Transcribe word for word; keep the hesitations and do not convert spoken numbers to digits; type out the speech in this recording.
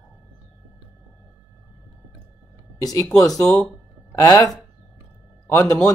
Is equals to F on the